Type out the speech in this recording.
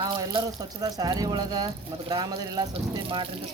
ನಾವು ಎಲ್ಲರೂ ಸ್ವಚ್ಛತಾ ಶಾಲೆ ಒಳಗೆ ಮತ್ತು ಗ್ರಾಮದಲ್ಲೆಲ್ಲ ಸ್ವಚ್ಛತೆ ಮಾಡ್ರಿ ಅಂತ.